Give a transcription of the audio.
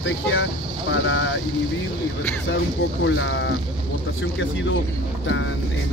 Estrategia para inhibir y retrasar un poco la votación que ha sido tan en